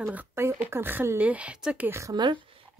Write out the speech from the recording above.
كنغطيه وكنخليه حتى كيخمر.